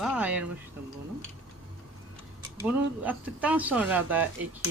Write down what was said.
Ayırmıştım bunu. Bunu attıktan sonra da.